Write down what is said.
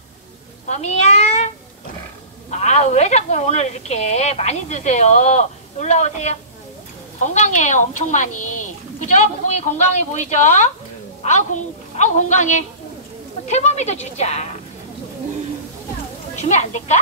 범이야. 아, 왜 자꾸 오늘 이렇게 많이 드세요? 올라오세요. 건강해요, 엄청 많이. 그죠? 무궁이 건강해 보이죠? 아, 건강해. 태범이도 주자. 주면 안 될까?